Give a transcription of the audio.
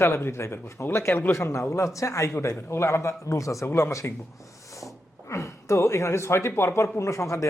টাইপের প্রশ্ন, ওগুলো ক্যালকুলেশন না, ওগুলো হচ্ছে আইকিউ টাইপের, ওগুলো আলাদা রুলস আছে, ওগুলো আমরা শিখবো। তো এখানে 6টি পরপর পূর্ণ সংখ্যা দেওয়া।